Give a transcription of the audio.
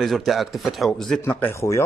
تاعك تفتحو زيد تنقية خويا.